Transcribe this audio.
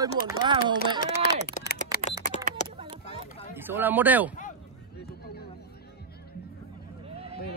Hơi muộn quá hàng hậu vệ. Tỷ số là 1-1.